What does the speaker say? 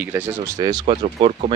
Y gracias a ustedes cuatro por comentar.